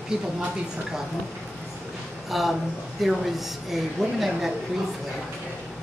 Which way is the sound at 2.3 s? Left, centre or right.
Centre.